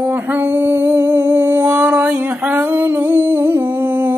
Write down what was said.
وريحان.